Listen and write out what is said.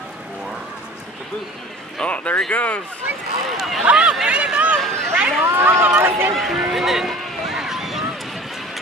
Or with the boot. Oh, there he goes. Oh, there you go. Right on top of us.